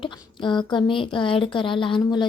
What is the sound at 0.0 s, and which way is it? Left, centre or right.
A woman's voice, centre.